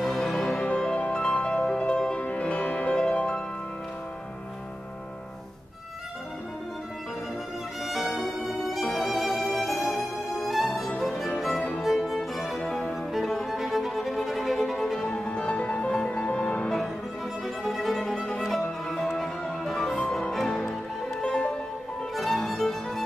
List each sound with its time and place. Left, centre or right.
0.0 s music: centre
7.8 s music: centre; by 16.6 s left
17.6 s violin: centre
18.6 s music: centre
22.1 s music: centre